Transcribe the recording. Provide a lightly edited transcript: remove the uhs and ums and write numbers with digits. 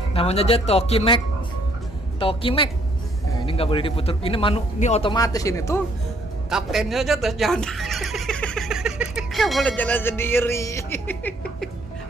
Namanya aja Tokimek. Tokimek. Nah, ini nggak boleh diputar. Ini otomatis ini tuh. Kaptennya aja terus jalan. Nggak boleh jalan sendiri.